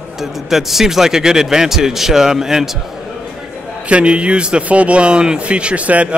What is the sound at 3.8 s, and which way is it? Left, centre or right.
Speech, right.